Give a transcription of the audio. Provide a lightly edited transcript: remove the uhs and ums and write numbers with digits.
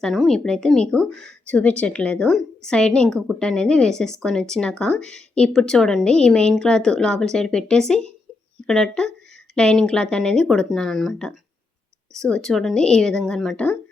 ఇప్పుడైతే మీకు చూపించట్లేదు. సైడ్ని ఇంకో కుట్టు అనేది వేసేసుకొని వచ్చినాక ఇప్పుడు చూడండి, ఈ మెయిన్ క్లాత్ లోపల సైడ్ పెట్టేసి ఇక్కడట లైనింగ్ క్లాత్ అనేది కుడుతున్నాను అనమాట. సో చూడండి ఈ విధంగా అనమాట.